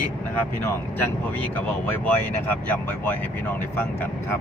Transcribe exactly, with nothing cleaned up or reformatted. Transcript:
นะครับ พี่น้องจังพอวีกับเว้าบ่อยๆนะครับย้ำบ่อยๆให้พี่น้องได้ฟังกันครับ